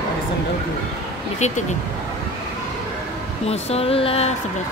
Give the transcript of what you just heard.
Di situ ji. Musola sebelah.